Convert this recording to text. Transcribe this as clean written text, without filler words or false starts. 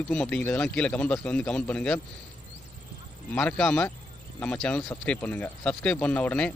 இருக்கும் அப்படிங்கிறதெல்லாம் கீழே கமெண்ட் பாக்ஸில் வந்து கமெண்ட் பண்ணுங்கள். மறக்காமல் நம்ம சேனலை சப்ஸ்கிரைப் பண்ணுங்கள். சப்ஸ்கிரைப் பண்ண உடனே.